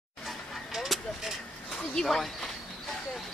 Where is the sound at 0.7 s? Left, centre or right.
Centre.